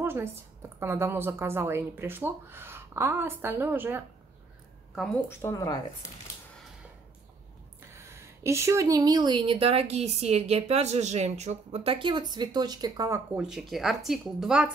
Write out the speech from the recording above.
Возможность, так как она давно заказала и не пришло, а остальное уже кому что нравится. Еще одни милые недорогие серьги, опять же жемчуг. Вот такие вот цветочки-колокольчики. Артикул